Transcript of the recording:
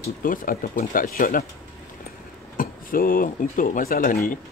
Putus ataupun tak short lah. So untuk masalah ni,